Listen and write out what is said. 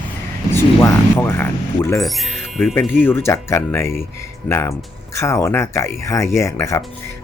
ชื่อว่าห้องอาหารภูเลิศ หรือเป็นที่รู้จักกันในนามข้าวหน้าไก่ 5 แยกนะครับ